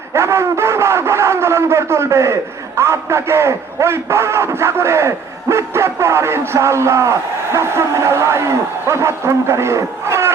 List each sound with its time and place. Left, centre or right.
0.1 s a man's voice: right